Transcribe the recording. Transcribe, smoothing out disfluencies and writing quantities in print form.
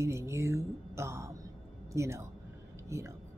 And you, you know,